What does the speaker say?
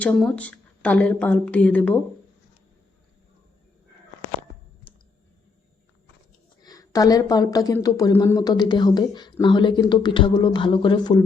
চামচ তালের পাল্প দিয়ে দেব। তালের পাল্পটা কিন্তু পরিমাণ মতো দিতে হবে, না হলে কিন্তু পিঠাগুলো ভালো করে ফুলবে।